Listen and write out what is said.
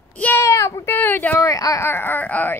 Yeah, we're good. All right, all right, all right, all right.